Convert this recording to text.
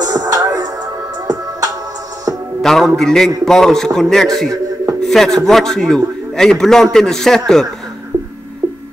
Daarom die link, Barro's connectie. Feds watching you. En je belandt in de setup.